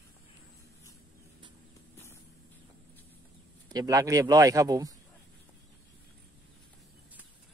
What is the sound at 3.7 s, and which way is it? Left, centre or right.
Speech, centre.